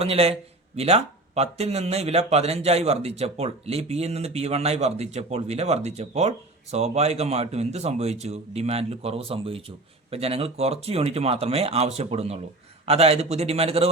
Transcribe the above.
പറഞ്ഞില്ലേ, വില 10-ൽ നിന്ന് വില 15ആയി വർദ്ധിച്ചപ്പോൾ, അല്ലെങ്കിൽ പിയിൽ നിന്ന് P1ആയി വർദ്ധിച്ചപ്പോൾ, വില വർദ്ധിച്ചപ്പോൾ സ്വാഭാവികമായിട്ടും എന്ത് സംഭവിച്ചു? ഡിമാൻഡിൽ കുറവ് സംഭവിച്ചു. ഇപ്പം ജനങ്ങൾ കുറച്ച് യൂണിറ്റ് മാത്രമേ ആവശ്യപ്പെടുന്നുള്ളൂ. അതായത് പുതിയ ഡിമാൻഡ് കർവ്.